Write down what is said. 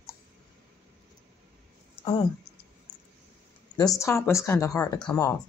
Oh, this top is kind of hard to come off.